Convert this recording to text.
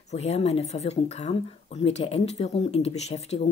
woher meine Verwirrung kam, und mit der Entwirrung in die Beschäftigung.